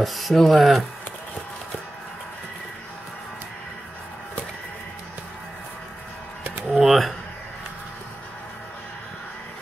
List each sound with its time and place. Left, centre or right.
0.0 s speech: centre
6.7 s speech: centre